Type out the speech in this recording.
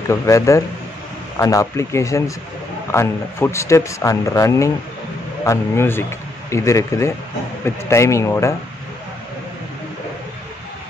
Weather and applications and footsteps and running and music இது இருக்குது with டைமிங்கோட.